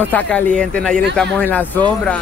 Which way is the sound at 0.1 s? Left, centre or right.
Centre.